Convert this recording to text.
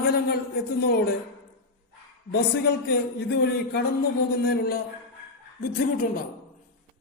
വാഹനങ്ങൾ എത്തുന്നതോടെ ബസ്സുകൾക്ക് ഇതുവഴി കടന്നു പോകുന്നതിനുള്ള ബുദ്ധിമുട്ടുണ്ടാകും.